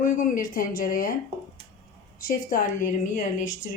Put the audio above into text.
Uygun bir tencereye şeftalilerimi yerleştiriyorum.